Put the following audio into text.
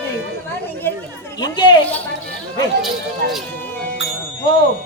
அந்த மரம் எங்கே இருக்கிறது தெரியுமா? எங்கே? ஓ.